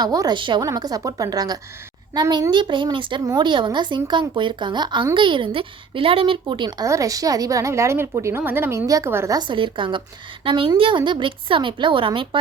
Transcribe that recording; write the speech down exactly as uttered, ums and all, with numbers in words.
ரஷ்யாவும் நமக்கு சப்போர்ட் பண்ணுறாங்க. நம்ம இந்திய பிரைம் மினிஸ்டர் மோடி அவங்க சிங்காங் போயிருக்காங்க. அங்கே இருந்து விளாடிமிர் புட்டின், அதாவது ரஷ்ய அதிபரான விளாடிமிர் புட்டினும் வந்து நம்ம இந்தியாவுக்கு வரதா சொல்லியிருக்காங்க. நம்ம இந்தியா வந்து பிரிக்ஸ் அமைப்பில் ஒரு அமைப்பாக.